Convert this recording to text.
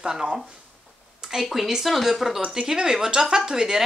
No. E quindi sono due prodotti che vi avevo già fatto vedere.